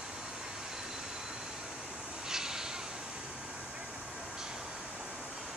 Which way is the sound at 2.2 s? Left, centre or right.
Centre.